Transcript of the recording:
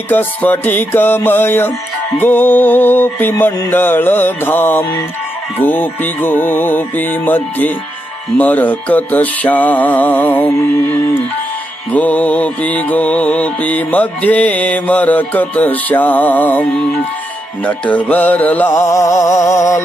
स्फटिकमय गोपी मंडल धाम, गोपी गोपी मध्ये मरकत श्याम, गोपी गोपी मध्ये मरकत श्याम, नटवर लाल।